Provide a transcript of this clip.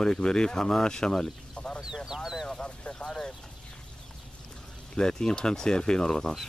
بريف حماة الشمالي. مقر الشيخ علي، مقر الشيخ علي. 30/5/2014.